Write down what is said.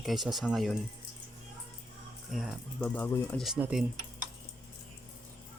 Kaysa sa ngayon. Kaya magbabago yung adjust natin.